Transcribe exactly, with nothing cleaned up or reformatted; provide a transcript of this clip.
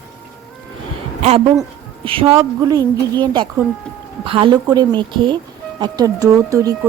এবং সবগুলো ইনগ্রিডিয়েন্ট এখন ভালো করে মেখে একটা ডো তৈরি করে।